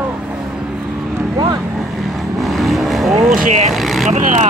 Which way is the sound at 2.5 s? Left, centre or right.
Centre.